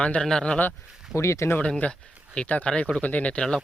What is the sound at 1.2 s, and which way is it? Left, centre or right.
Speech, left.